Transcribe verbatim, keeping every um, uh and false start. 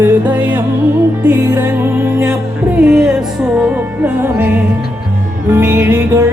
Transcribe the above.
ഹൃദയം തിരഞ്ഞ പ്രിയ സ്വപ്നമേ, മിഴികൾ.